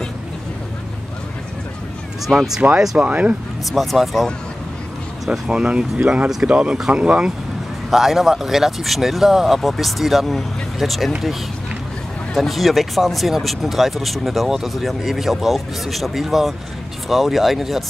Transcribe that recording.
Es waren zwei, es war eine? Es waren zwei Frauen. Zwei Frauen. Dann, wie lange hat es gedauert mit dem Krankenwagen? Einer war relativ schnell da, aber bis die dann letztendlich dann hier wegfahren sehen, hat bestimmt eine Dreiviertelstunde gedauert. Also die haben ewig auch gebraucht, bis sie stabil war. Die Frau, die eine, die hat